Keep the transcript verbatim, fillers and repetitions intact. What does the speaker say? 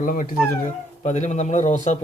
വെള്ളം വെട്ടി വെച്ചിട്ടുണ്ട്. അപ്പോൾ അതിൽ നമ്മൾ റോസാ.